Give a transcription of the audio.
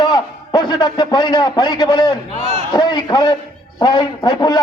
বসে থাকতে পারি না, পারি কে বলেন? সেই খালেদ সাইফুল্লাহ।